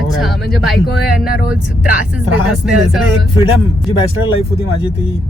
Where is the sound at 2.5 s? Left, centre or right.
Centre.